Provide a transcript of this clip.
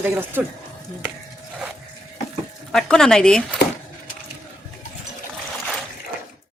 దగ్గర వస్తుడు. పట్టుకోనన్నా ఇది.